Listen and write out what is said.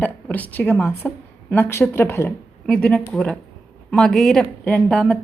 വൃശ്ചികമാസം നക്ഷത്രഫലം മിഥുനക്കൂറ്. മകയിരം രണ്ടാമത്തെ.